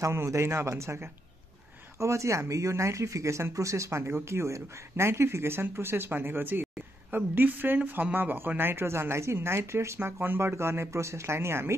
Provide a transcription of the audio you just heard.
हुँदैन भन्छ क्या। अब चाहिँ हामी यो नाइट्रिफिकेसन प्रोसेस भनेको के हो हेरौँ। नाइट्रिफिकेसन प्रोसेस भनेको चाहिँ अब डिफ्रेन्ट फर्ममा भएको नाइट्रोजनलाई चाहिँ नाइट्रेट्समा कन्भर्ट गर्ने प्रोसेसलाई नै हामी।